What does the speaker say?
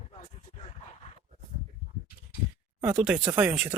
A tutaj cofają się.